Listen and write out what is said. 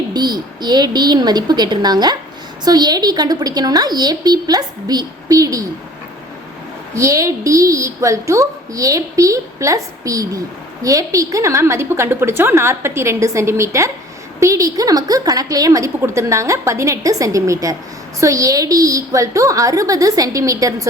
ஏடியின் மதிப்பு கேட்டிருந்தாங்க. ஸோ ஏடி கண்டுபிடிக்கணும்னா AP plus PD. AD equal to AP plus PD. ஏபிக்கு நம்ம மதிப்பு கண்டுபிடிச்சோம் 42 சென்டிமீட்டர். பிடிக்கு நமக்கு கணக்கிலேயே மதிப்பு கொடுத்துருந்தாங்க 18 centimetre. So AD equal to 60 சென்டிமீட்டர்னு.